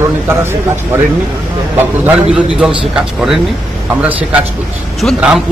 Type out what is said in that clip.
নেতারা সে কাজ করেননি বা প্রধান বিরোধী দল সে কাজ করেননি, আমরা সে কাজ করছি। রামপুর।